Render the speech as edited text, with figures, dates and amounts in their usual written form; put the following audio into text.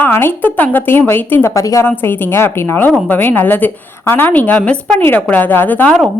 அனைத்து தங்கத்தையும் வைத்து இந்த பரிகாரம் செய்தீங்க அப்படின்னாலும் ரொம்பவே நல்லது. ஆனால் நீங்கள் மிஸ் பண்ணிடக்கூடாது, அதுதான் ரொம்ப.